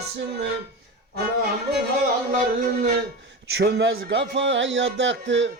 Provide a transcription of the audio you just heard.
Anamın hallarını çömez kafaya taktı.